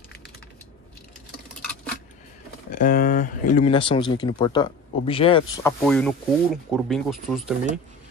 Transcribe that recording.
Iluminaçãozinha aqui no porta-objetos, apoio no couro, couro bem gostoso também.